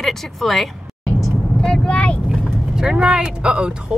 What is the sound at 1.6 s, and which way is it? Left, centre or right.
Vehicle, centre.